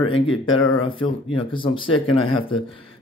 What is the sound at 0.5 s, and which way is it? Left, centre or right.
Speech, left.